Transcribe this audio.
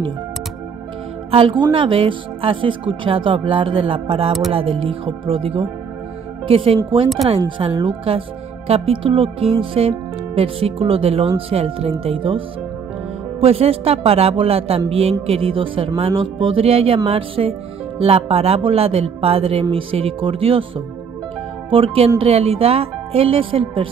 ¿Alguna vez has escuchado hablar de la parábola del Hijo Pródigo, que se encuentra en San Lucas capítulo 15, versículo del 11 al 32? Pues esta parábola también, queridos hermanos, podría llamarse la parábola del Padre Misericordioso, porque en realidad Él es el